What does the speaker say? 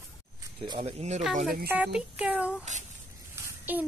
Ty, ale inne robale mi się tu. Barbie girl. In